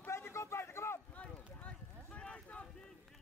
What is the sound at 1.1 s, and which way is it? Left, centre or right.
Run, left.